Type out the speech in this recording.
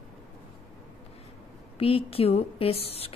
PQ is.